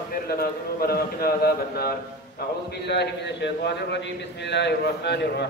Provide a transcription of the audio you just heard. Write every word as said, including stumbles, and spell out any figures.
اغفر لنا ذنوبنا وقنا عذاب النار. أعوذ بالله من الشيطان الرجيم. بسم الله الرحمن الرحيم.